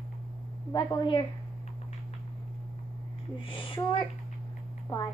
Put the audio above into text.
Back over here. Short. Bye.